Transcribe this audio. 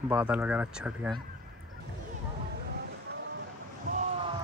बादल वगैरह छट गए हैं।